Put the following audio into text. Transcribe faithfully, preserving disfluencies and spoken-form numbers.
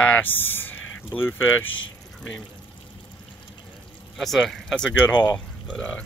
Bass, bluefish. I mean, that's a that's a good haul. But uh,